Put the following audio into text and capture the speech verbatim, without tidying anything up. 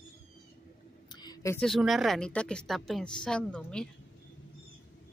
Esta es una ranita que está pensando, mira.